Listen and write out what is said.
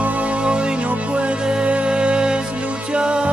Hoy no puedes luchar.